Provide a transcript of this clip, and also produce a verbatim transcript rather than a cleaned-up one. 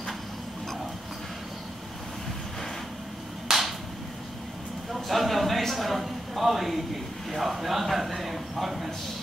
Jā. Tad vēl meistaru palīgi pie, pie antētajiem akmens.